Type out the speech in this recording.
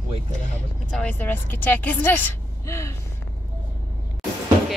Week that I have it. It's always the risk you take, isn't it?